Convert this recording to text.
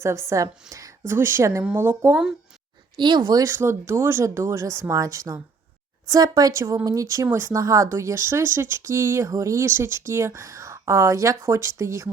Це все згущеним молоком, і вийшло дуже-дуже смачно. Це печиво мені чимось нагадує шишечки, горішечки, як хочете їх.